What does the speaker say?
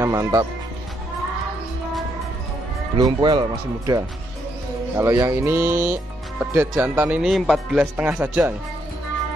Mantap. Belum poel, masih muda. Kalau yang ini pedet jantan ini 14,5 saja.